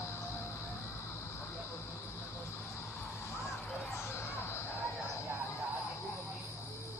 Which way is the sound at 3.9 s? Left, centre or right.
Left.